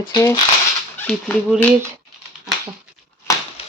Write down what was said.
আছে তিতলি বুড়ির।